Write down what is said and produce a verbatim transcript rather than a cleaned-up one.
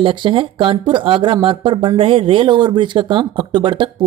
लक्ष्य है। कानपुर आगरा मार्ग पर बन रहे रेल ओवरब्रिज का काम अक्टूबर तक।